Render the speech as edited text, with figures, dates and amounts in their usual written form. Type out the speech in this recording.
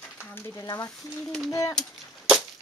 Bambi della Matilde.